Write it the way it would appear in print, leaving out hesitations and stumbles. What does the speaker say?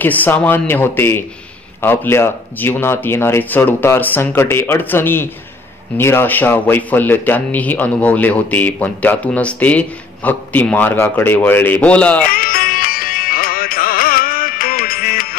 सामान्य होते. आपल्या जीवनात येणारे चढ उतार, संकटे, अडचणी, निराशा, वैफल्य त्यांनीही अनुभवले होते, पण त्यातूनच ते भक्ती मार्गाकडे वळले. बोला. आता कोठे?